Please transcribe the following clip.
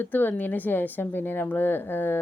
എടുത്ത് വന്നതിന് ശേഷം പിന്നെ നമ്മൾ.